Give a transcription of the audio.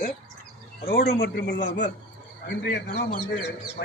அதோடு மட்டுமில்லாமல் இன்றைய தினம் வந்து.